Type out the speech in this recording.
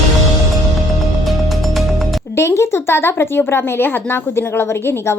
Dengue ತುತ್ತಾದ ಪ್ರತಿಯೊಬ್ಬರ ಮೇಲೆ 14 ದಿನಗಳವರೆಗೆ ನಿಗಾ.